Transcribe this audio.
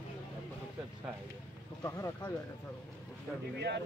आपका सबसे अच्छा है ये। तो कहाँ रखा जाएगा सर? उसका?